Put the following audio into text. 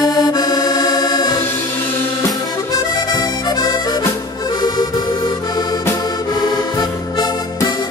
(no speech)